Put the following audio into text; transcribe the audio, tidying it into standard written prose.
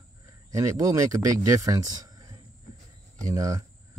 And it will make a big difference in